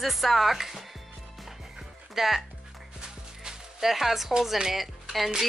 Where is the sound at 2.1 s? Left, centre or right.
Centre.